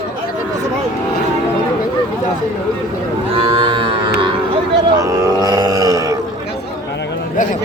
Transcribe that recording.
দেখেন।